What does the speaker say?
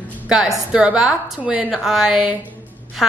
Guys, throwback to when I had